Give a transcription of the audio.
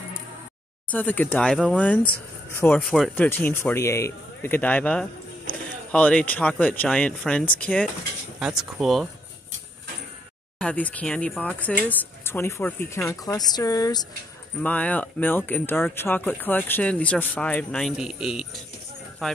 So the Godiva ones for $13.48. The Godiva Holiday Chocolate Giant Friends Kit. That's cool. I have these candy boxes, 24 pecan clusters, milk and dark chocolate collection. These are $5.98.